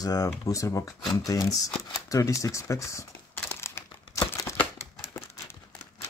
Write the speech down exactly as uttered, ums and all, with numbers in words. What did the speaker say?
Uh, booster box contains thirty-six packs.